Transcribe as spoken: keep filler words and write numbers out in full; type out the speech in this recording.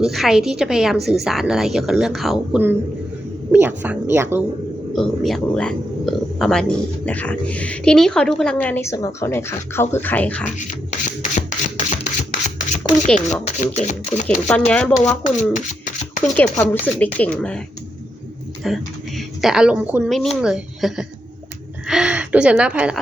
รือใครที่จะพยายามสื่อสารอะไรเกี่ยวกับเรื่องเขา คุณไม่อยากฟังไม่อยากรู้ เออ ไม่อยากรู้แล้วเออ ประมาณนี้นะคะ ทีนี้ขอดูพลังงานในส่วนของเขาหน่อยค่ะ เขาคือใครคะ คุณเก่งเนาะ คุณเก่ง คุณเก่ง ตอนนี้บอกว่าคุณ คุณเก็บความรู้สึกได้เก่งมากนะ แต่อารมณ์คุณไม่นิ่งเลย ดูจากหน้าไพ่แล้ว